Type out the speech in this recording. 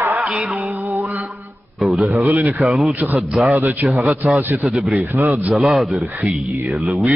يعقلون. او د هغه له نښانو څخه دا ده چې هغه تاسو ته د برېښنا ځلا درښیي. له.